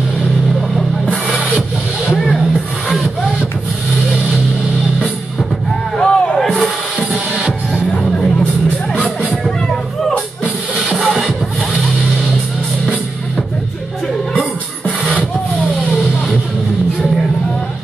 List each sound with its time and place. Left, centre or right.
1.0 s music: centre
5.9 s music: centre
7.3 s music: right
9.3 s music: centre
11.0 s music: centre